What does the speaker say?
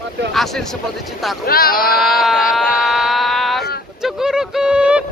Asin seperti cintaku. Ah, cukurukuk.